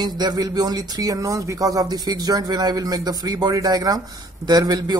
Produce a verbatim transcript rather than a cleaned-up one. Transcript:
There will be only three unknowns because of the fixed joint. When I will make the free body diagram, there will be